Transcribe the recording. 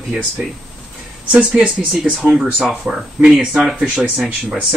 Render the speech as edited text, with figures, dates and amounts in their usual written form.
PSP. Since PSPSeq is homebrew software, meaning it's not officially sanctioned by